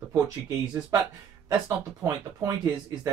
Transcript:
The Portugueses, but that's not the point. The point is that